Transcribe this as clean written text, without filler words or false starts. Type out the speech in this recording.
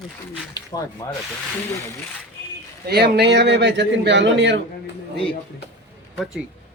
5. એમ નહીં આવે ભાઈ જતીનભાઈ, હાલો ને યાર. 20, 25.